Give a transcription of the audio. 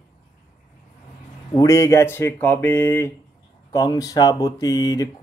উড়ে গেছে কবে কংসাবতীর।